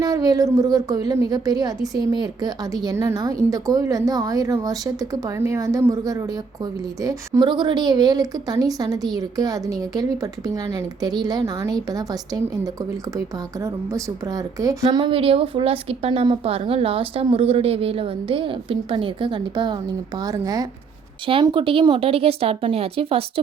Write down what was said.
வேலூர் முருகர் கோவிலில் மிகப்பெரிய அதிசயமே இருக்குது. அது என்னன்னா, இந்த கோவில் வந்து 1000 வருஷத்துக்கு பழமை வாய்ந்த முருகருடைய கோவில் இது. முருகருடைய வேலுக்கு தனி சன்னதி இருக்குது. அது நீங்கள் கேள்விப்பட்டிருப்பீங்களான்னு எனக்கு தெரியல. நானே இப்போ தான் ஃபஸ்ட் டைம் இந்த கோவிலுக்கு போய் பார்க்குறேன். ரொம்ப சூப்பராக இருக்குது. நம்ம வீடியோவை ஃபுல்லாக ஸ்கிப் பண்ணாமல் பாருங்கள். லாஸ்ட்டாக முருகருடைய வேலை வந்து பின் பண்ணியிருக்கேன். கண்டிப்பாக நீங்கள் பாருங்கள். ஷாம் குட்டிக்கு மொட்டை அடிக்க ஸ்டார்ட் பண்ணியாச்சு. ஃபஸ்ட்டு.